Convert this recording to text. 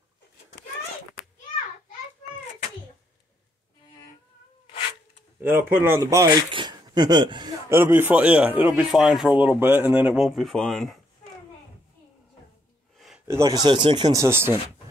Then I'll put it on the bike. It'll be fine. Yeah, it'll be fine for a little bit, and then it won't be fine. Like I said, it's inconsistent.